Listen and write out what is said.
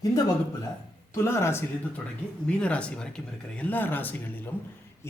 இந்த வகுப்பில் துலா ராசியிலிருந்து தொடங்கி மீன ராசி வரைக்கும் இருக்கிற எல்லா ராசிகளிலும்.